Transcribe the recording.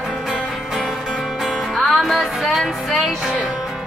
I'm a sensation.